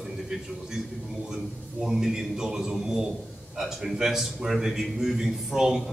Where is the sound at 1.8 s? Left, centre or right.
Centre.